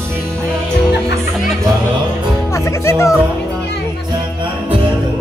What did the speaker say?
Masuk ke situ.